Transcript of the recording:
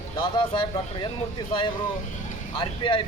Dada Saheb doctor N ಮೂರ್ತಿ ಸಾಹೇಬರು RPI.